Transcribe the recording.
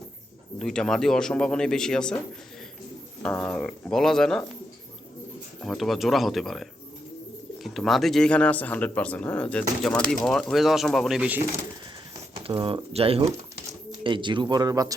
দুইটা মাদি হওয়ার সম্ভাবনাই বেশি আছে, আর বলা যায় না, হয়তোবা জোড়া হতে পারে, কিন্তু মাদি যেইখানে আছে 100%। হ্যাঁ, যে দুইটা মাদি হয়ে যাওয়ার সম্ভাবনাই বেশি। তো যাই হোক, এই জিরো পরের বাচ্চা।